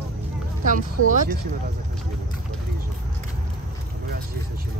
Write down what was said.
Там вход. Здесь иногда заходили, поближе. А мы аж здесь начинаем.